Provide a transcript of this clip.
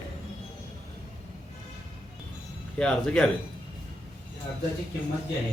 हे अर्ज घ्यावेत. अर्जाची किंमत जी आहे.